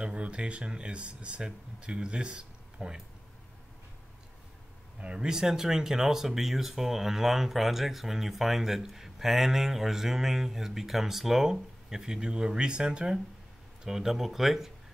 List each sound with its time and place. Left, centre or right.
0.0 s speech: right
5.0 s speech: centre